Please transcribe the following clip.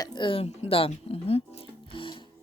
Да, угу.